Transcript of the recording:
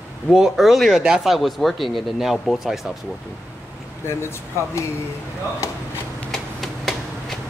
Well, earlier that side was working, and then now both sides stops working. Then it's probably.